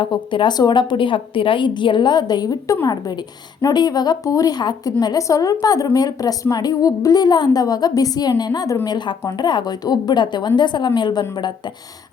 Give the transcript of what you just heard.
ಹೋಗ್ತೀರಾ, ಸೋಡಾ ಪುಡಿ ಹಾಕ್ತೀರಾ, ಇದೆಲ್ಲ ದಯವಿಟ್ಟು ಮಾಡಬೇಡಿ. ನೋಡಿ, ಇವಾಗ ಪೂರಿ ಹಾಕಿದ್ಮೇಲೆ ಸ್ವಲ್ಪ ಅದ್ರ ಮೇಲೆ ಪ್ರೆಸ್ ಮಾಡಿ, ಉಬ್ಬಲಿಲ್ಲ ಅಂದವಾಗ ಬಿಸಿ ಎಣ್ಣೆನ ಅದ್ರ ಮೇಲೆ ಹಾಕ್ಕೊಂಡ್ರೆ ಆಗೋಯ್ತು, ಉಬ್ಬಿಡತ್ತೆ, ಒಂದೇ ಸಲ ಮೇಲೆ ಬಂದ್ಬಿಡತ್ತೆ.